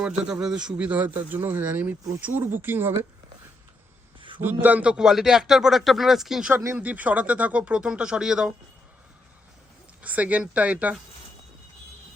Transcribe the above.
যাতে আপনাদের সুবিধা হয় তার জন্য জানি আমি প্রচুর বুকিং হবে। দুর্দান্ত কোয়ালিটি, একটার পর একটা আপনারা স্ক্রিনশট নিন। দীপ সরাতে থাকো, প্রথমটা সরিয়ে দাও, সেকেন্ডটা এটা।